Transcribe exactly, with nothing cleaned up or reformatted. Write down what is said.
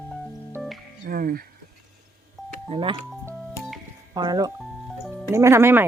อืม เห็นไหม พอแล้วลูก อันนี้แม่ทำให้ใหม่